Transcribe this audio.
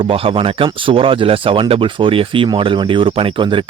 சார்பாக வணக்கம். சுவராஜில் 744 FE model வண்டி விற்பனைக்கு வந்திருக்கு.